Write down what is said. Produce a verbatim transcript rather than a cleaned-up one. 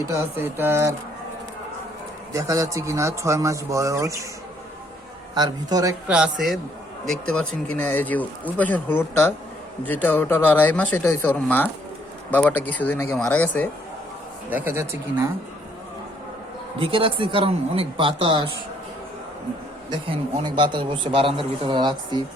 এটা আছে, এটার দেখা যাচ্ছে কিনা ছয় মাস বয়স। আর ভিতর একটা আছে, দেখতে পাচ্ছেন কিনা, এই যে ওই পাশের হলুদটা যেটা, ওটার আড়াই মাস। এটা হচ্ছে ওর মা, বাবাটা কিছুদিন আগে মারা গেছে। দেখা যাচ্ছে কিনা, ঢেকে রাখছি কারণ অনেক বাতাস, দেখেন অনেক বাতাস বসছে, বারান্দার ভিতরে রাখছি।